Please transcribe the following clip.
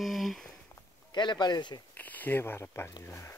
¿Qué le parece? Qué barbaridad.